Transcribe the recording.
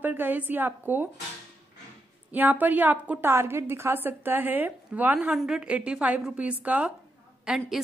पर गाइस ये आपको यहाँ पर ये आपको टारगेट दिखा सकता है 185 रुपीज का। एंड।